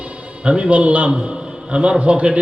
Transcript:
আমি বললাম, আমার পকেটে।